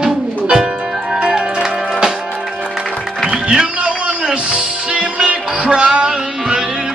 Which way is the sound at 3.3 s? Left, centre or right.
Right.